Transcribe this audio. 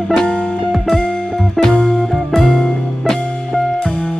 (no speech)